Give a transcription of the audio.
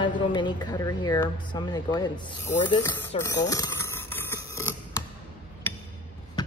My little mini cutter here, so I'm gonna go ahead and score this circle.